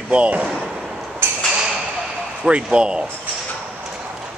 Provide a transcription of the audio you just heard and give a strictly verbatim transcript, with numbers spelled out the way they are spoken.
Ball. Great ball.